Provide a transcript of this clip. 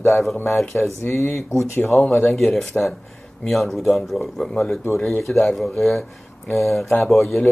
در واقع مرکزی گوتی ها اومدن گرفتن میان رودان رو، مال دوره که در واقع قبایل.